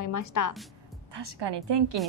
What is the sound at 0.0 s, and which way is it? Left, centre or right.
Speech, left.